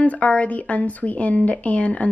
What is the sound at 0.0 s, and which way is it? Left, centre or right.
Speech, left.